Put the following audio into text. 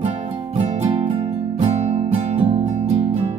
(no speech)